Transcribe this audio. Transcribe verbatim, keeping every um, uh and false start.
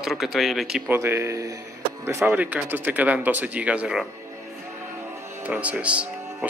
Que trae el equipo de, de fábrica, entonces te quedan doce gigas de RAM. Entonces, pues.